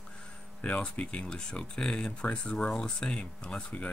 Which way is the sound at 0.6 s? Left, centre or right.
Left.